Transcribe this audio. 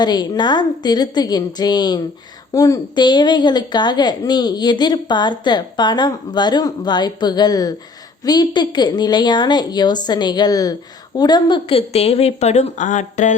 நான் திருத்துகின்றேன். உன் தேவைகளுக்காக நீ எதிர்பார்த்த பணம் வரும் வாய்ப்புகள், வீட்டுக்கு நிலையான யோசனைகள், உடம்புக்கு தேவைப்படும் ஆற்றல்.